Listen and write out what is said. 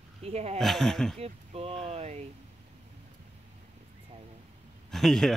Yeah, good boy. His tail. Yeah.